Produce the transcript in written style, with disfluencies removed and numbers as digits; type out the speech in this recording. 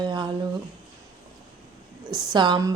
ఆలు సాంబార్.